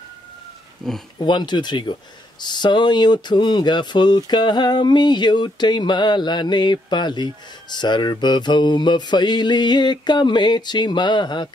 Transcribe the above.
1, 2, 3, go. सयौँ थुङ्गा फुलका हामी एउटै माला नेपाली, सार्वभौम फैलिएका मेची।